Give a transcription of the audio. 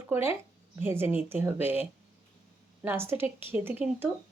করে ভেজে নিতে হবে। নাস্তাটা খেতে কিন্তু